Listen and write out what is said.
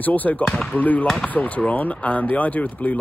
It's also got a blue light filter on, and the idea of the blue